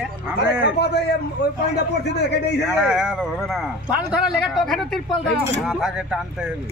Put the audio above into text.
ওই পানিটা পড়ছে তো কেটে হবে না। ভালো ধরা লেগে তো ওখানে তিরপল দাও। মাথাকে টানতে হবে।